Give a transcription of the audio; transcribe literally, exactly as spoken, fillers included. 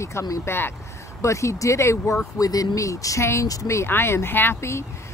Coming back. But he did a work within me, changed me. I am happy.